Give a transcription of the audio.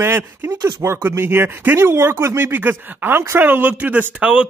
Man, can you just work with me here? Can you work with me? Because I'm trying to look through this.